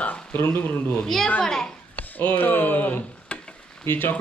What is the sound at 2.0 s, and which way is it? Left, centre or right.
Speech, left.